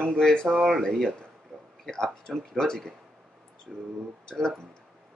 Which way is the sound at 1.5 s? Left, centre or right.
Centre.